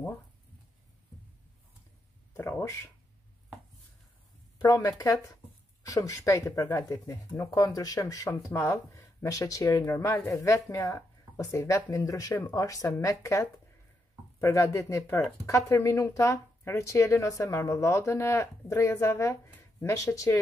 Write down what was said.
Trash. Pra me këtë shumë shpejt e përgatitni. Nuk ka ndryshim shumë të madh me sheqerin normal, e vetmja ose i vetmi ndryshim është se me këtë përgatitni për 4 minuta reçelin ose marmeladën e dredhzave, me sheqerin.